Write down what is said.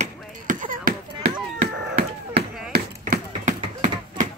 Wait, I will put these, okay?